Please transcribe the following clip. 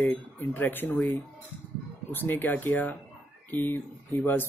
Interaction हुई। उसने क्या किया कि he was